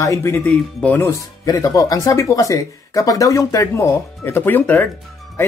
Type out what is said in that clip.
Infinity bonus. Ganito po. Ang sabi po kasi, kapag daw yung third mo, ito po yung third, ay